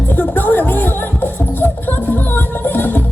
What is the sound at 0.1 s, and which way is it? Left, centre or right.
Music, left.